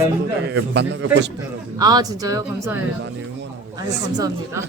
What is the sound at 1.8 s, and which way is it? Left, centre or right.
Speech, centre.